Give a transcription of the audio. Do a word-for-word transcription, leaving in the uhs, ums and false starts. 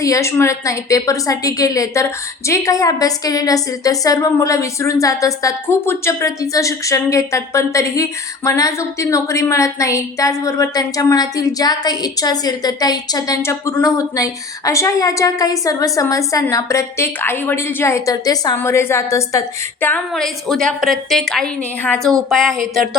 यश मिळत नाही. पेपरसाठी गेले तर जे काही अभ्यास केलेले असेल तर सर्व मुलं विसरून जात असतात. खूप उच्च प्रतीचं शिक्षण घेतात पण तरीही मनाजोगती नोकरी मिळत नाही. त्याचबरोबर त्यांच्या मनातील ज्या काही इच्छा असेल तर त्या इच्छा त्यांच्या पूर्ण होत नाही. अशा ह्या ज्या काही सर्व समस्यांना प्रत्येक आई वडील जे आहे तर ते सामोरे जात असतात. त्यामुळेच उद्या प्रत्येक आईने हा जो उपाय आहे तर तो.